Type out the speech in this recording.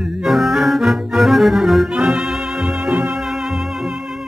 (no speech)